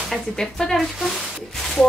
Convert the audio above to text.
А теперь к подарочкам.